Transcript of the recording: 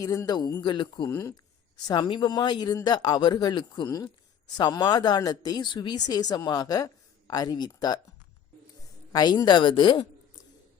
இருந்த உங்களுக்கும் சமீபமாயிருந்த அவர்களுக்கும் சமாதானத்தை சுவிசேஷமாக அறிவித்தார். ஐந்தாவது.